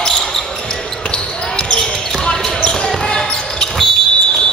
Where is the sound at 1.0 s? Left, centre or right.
Left.